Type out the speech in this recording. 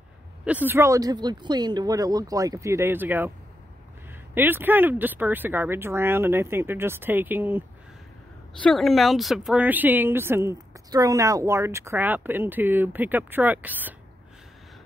This is relatively clean to what it looked like a few days ago. They just kind of disperse the garbage around, and I think they're just taking certain amounts of furnishings and throwing out large crap into pickup trucks.